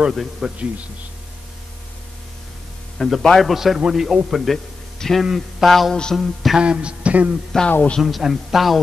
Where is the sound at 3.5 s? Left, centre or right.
Centre.